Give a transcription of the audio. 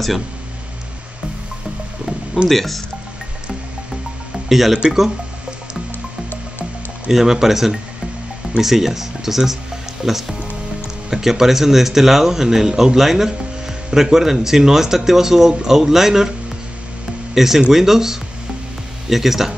Un 10. Y ya le pico. Y ya me aparecen mis sillas. Entonces, aquí aparecen de este lado en el outliner. Recuerden, si no está activo su outliner, es en Windows. Y aquí está.